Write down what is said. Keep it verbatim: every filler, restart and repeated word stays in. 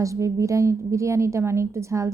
আসবে। বিরিয়ানি বিরিয়ানিটা মানে একটু ঝাল।